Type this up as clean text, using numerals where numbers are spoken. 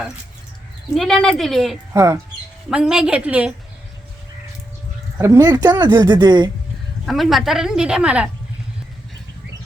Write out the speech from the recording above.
निल्यानं दिले. हा. मग मी घेतले. अरे, मी त्यांना दिले ते. मग म्हाताऱ्याने दिले मला.